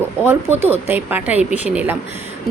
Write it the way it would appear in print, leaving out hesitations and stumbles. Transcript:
অল্প তো, তাই পাটায় পিষে নিলাম।